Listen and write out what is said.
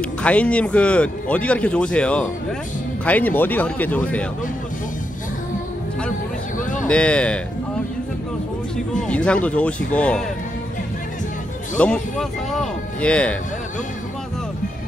가인님 그 어디가 그렇게 좋으세요? 네? 가인님 어디가 그렇게 좋으세요? 너무 잘 부르시고요. 네. 아, 인상도 좋으시고. 인상도 좋으시고. 네. 너무 좋아서. 예. 네, 너무 좋아서.